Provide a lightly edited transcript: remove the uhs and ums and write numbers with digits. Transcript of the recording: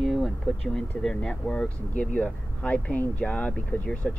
You and put you into their networks and give you a high-paying job because you're such